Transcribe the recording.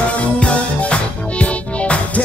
(no speech)